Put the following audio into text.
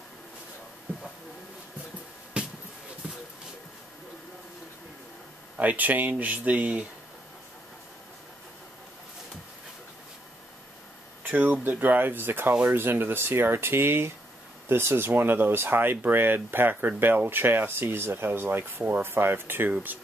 I changed the tube that drives the colors into the CRT. This is one of those hybrid Packard Bell chassis that has like 4 or 5 tubes.